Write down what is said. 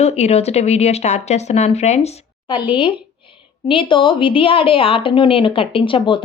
ఈ రోజుటి video start చేస్తున్నాను ఫ్రెండ్స్. తల్లి, నీతో విధి ఆడే ఆటను నేను కట్టించబోతున్నాను.